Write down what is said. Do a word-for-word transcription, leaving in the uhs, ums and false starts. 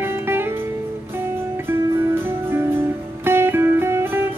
(no speech)